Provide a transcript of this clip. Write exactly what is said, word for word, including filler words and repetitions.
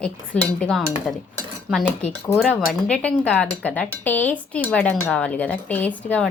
ఎక్సలెంట్గా ఉంటుంది. మనకి కూర వండటం కాదు కదా, టేస్ట్ ఇవ్వడం కావాలి కదా, టేస్ట్గా.